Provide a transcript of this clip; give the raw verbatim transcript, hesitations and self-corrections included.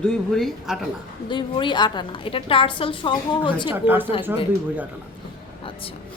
দুই ভরি আট আনা। দুই ভরি আট আনা। এটা টার্সেল সহ হচ্ছে গোল্ড থাকবে। দুই ভরি আট আনা। আচ্ছা।